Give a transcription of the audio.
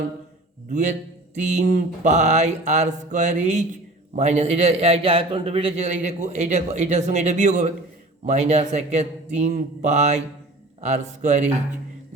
2-এর 3 pi r square h minus, এইটা আয়তনটা বেড়েছে, এইটার সঙ্গে এটা বিয়োগ হবে, মাইনাস 1-এর 3 পাই আর স্কোয়ার এইচ।